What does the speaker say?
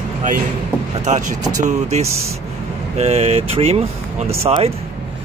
I attach it to this trim on the side.